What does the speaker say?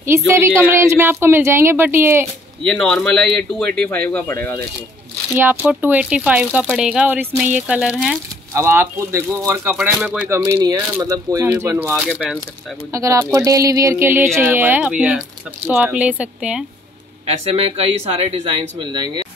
इससे भी कम रेंज में आपको मिल जाएंगे, बट ये नॉर्मल है, ये 285 का पड़ेगा। देखो ये आपको 285 का पड़ेगा और इसमें ये कलर हैं। अब आप खुद देखो, और कपड़े में कोई कमी नहीं है, मतलब कोई भी बनवा के पहन सकता है, कोई दिक्कत अगर आपको नहीं है। डेली वेयर के लिए चाहिए है अपने, तो आप ले सकते हैं। ऐसे में कई सारे डिजाइन मिल जाएंगे।